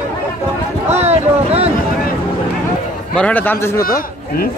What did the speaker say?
বড় ভাইটার দাম চাইছেন কত?